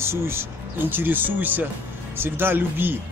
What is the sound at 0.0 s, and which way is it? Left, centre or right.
Speech, right.